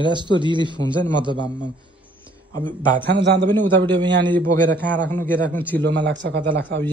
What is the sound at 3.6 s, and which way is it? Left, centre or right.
Speech, centre.